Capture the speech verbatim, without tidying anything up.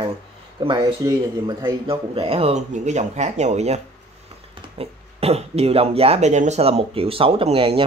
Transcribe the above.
Cái màn lờ xê đê này thì mình thay nó cũng rẻ hơn những cái dòng khác nha mọi người nha. Điều đồng giá bên em nó sẽ là một triệu sáu trăm ngàn nha.